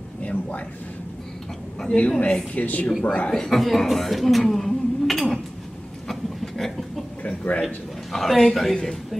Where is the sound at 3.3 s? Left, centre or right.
Centre.